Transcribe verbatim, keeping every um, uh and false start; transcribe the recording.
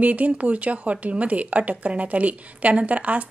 मेदिनीपूरच्या हॉटेलमध्ये अटक करण्यात आली. त्यानंतर आज.